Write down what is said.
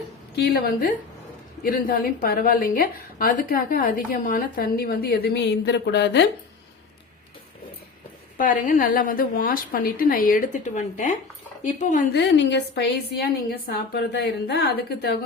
கீழே வந்து இருந்தாலும் பரவாயில்லைங்க. அதுக்காக அதிகமான தண்ணி வந்து எதுவுமே இருந்துடக்கூடாது. பாருங்க, நல்லா வந்து வாஷ் பண்ணிட்டு நான் எடுத்துட்டு வந்துட்டேன். இப்போ வந்து நீங்க ஸ்பைசியா நீங்க சாப்பிட்றதா இருந்தா அதுக்கு தகுந்த